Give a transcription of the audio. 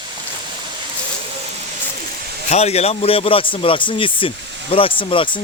Her gelen buraya bıraksın bıraksın gitsin. Bıraksın bıraksın.